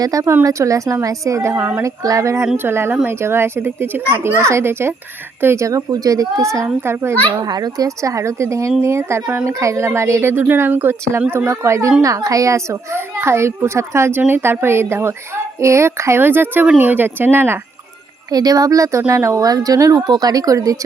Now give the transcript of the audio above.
তারপর আমরা চলে আসলাম, এসে দেখো আমার ক্লাবের হান চলে এলাম। এই জায়গায় এসে দেখতেছি খাতি বসাই দিয়েছে, তো এই জায়গায় পুজো দেখতেছিলাম। তারপরে দেখো হারতি আসছে, হারতি দেখে নিয়ে তারপর আমি খাইলাম। আর এটা দুটো আমি করছিলাম, তোমরা কয়দিন না খাইয়ে আসো খাই প্রসাদ খাওয়ার জন্যই। তারপর এ দেখো এ খাইয়েও যাচ্ছে আবার নিয়েও যাচ্ছে। না না এটা ভাবলা তো, না না ও একজনের উপকারই করে দিচ্ছে।